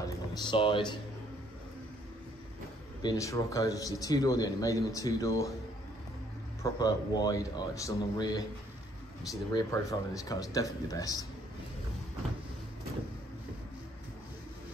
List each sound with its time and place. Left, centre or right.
0.0 s a sound: centre
3.0 s a man's voice: centre
6.6 s a man's voice: centre